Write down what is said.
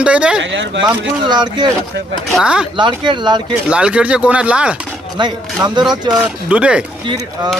कोणतं इथे? बामकुल लाडखेड. हा. लाडखेड, लाडखेड. लालखेडचे कोण आहेत? लाळ? नाही, नामदेवराव दुधे. तीर.